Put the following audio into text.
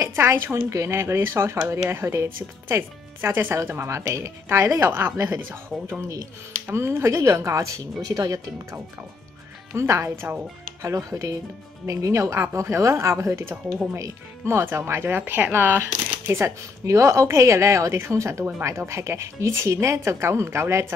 齋春卷咧，嗰啲蔬菜嗰啲咧，佢哋即係家姐細佬就麻麻地嘅，但係咧有鴨咧，佢哋就好中意。咁佢一樣價錢，好似都係1.99。咁但係就係咯，佢哋寧願有鴨咯，有得鴨佢哋就好好味。咁我就買咗一 pack 啦。其實如果 OK 嘅咧，我哋通常都會買多 pack 嘅。以前咧就久唔久咧就。